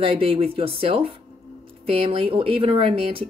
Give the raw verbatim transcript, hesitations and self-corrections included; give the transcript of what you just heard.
They be with yourself, family, or even a romantic